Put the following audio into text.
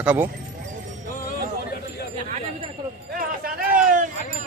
দেখাবো।